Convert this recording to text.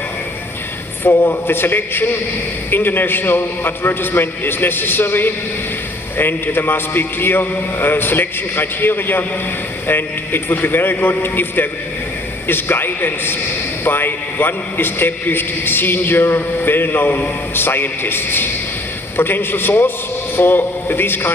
For the selection, international advertisement is necessary, and there must be clear selection criteria, and it would be very good if there is guidance by one established senior well-known scientist. Potential source for these kind